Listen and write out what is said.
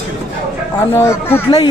आणि कुठलंही.